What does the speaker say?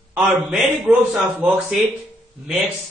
Or many groups of worksheet makes.